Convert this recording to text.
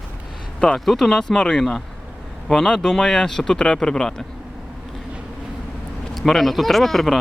Так, тут у нас Марина. Вона думає, що тут треба прибрати. Марина, тут треба прибрати?